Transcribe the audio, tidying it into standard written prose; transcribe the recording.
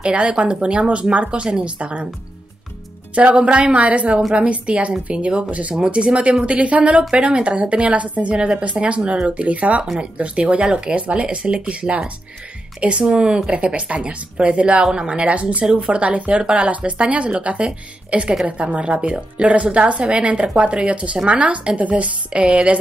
Era de cuando poníamos marcos en Instagram. Se lo compré a mi madre, se lo compré a mis tías, en fin, llevo pues eso, muchísimo tiempo utilizándolo, pero mientras he tenido las extensiones de pestañas no lo utilizaba. Bueno, os digo ya lo que es, ¿vale? Es el Xlash. Es un crece pestañas, por decirlo de alguna manera. Es un serum fortalecedor para las pestañas, lo que hace es que crezcan más rápido. Los resultados se ven entre 4 y 8 semanas, entonces desde